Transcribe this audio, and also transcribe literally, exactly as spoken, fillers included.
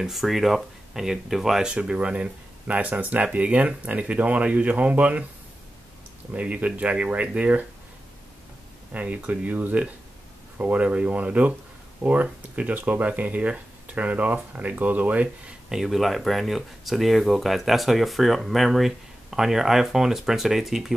Freed up, and your device should be running nice and snappy again. And if you don't want to use your home button, maybe you could drag it right there and you could use it for whatever you want to do, or you could just go back in here, turn it off, and it goes away, and you'll be like brand new. So there you go, guys. That's how you free up memory on your iPhone. It's Prince with A T P.